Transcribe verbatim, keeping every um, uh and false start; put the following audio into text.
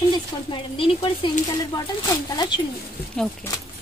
Discount madam. దీనికి కూడా same colour bottom, same colour చున్నీ. Okay.